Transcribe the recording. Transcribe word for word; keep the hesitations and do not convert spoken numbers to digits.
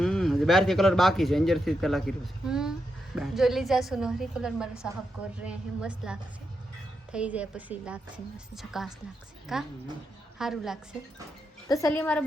હમ હજી બહારથી કલર બાકી છે, અંદરથી જ પેલા કર્યો છે. હમ જો લીજા, સુનહરી કલર મારા સાહબ કર રહે हैं. મસ્ત લાગશે, થઈ જાય પછી લાગશે મસ્ત, ઝકાસ લાગશે કા, સારું લાગશે. તો ચલીએ મારા.